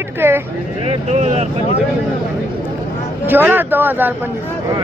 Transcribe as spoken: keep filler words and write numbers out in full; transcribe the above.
जोड़ा दो हजार पच्चीस।